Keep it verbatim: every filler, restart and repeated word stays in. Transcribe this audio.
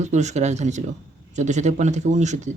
তুরস্কের রাজধানী ছিল চোদ্দোশো তেপ্পান্ন থেকে উনিশশো।